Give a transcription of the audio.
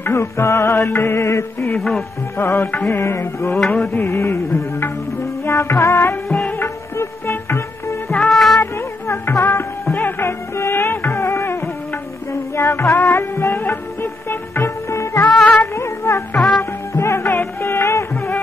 झुका लेती हो आंखें गोरी। दुनिया वाले इसे इकरार वफा कहते हैं, दुनिया वाले इसे इकरार वफा कहते हैं।